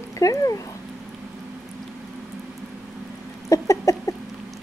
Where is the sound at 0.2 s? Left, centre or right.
Left.